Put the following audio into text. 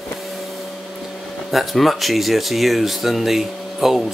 That's much easier to use than the old